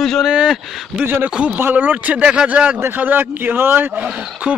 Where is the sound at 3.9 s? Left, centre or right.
Right.